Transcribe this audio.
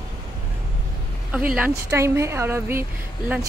अभी lunch time है और अभी लंच।